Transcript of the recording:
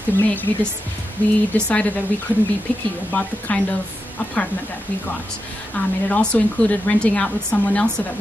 To make, we decided that we couldn't be picky about the kind of apartment that we got. And it also included renting out with someone else so that